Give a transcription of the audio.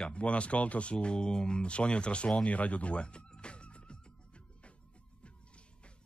Buon ascolto su Suoni e Ultrasuoni Radio 2.